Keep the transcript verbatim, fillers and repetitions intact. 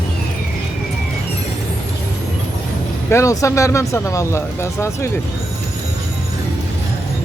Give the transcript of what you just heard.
Ben olsam vermem sana vallahi. Ben sana söyleyeyim.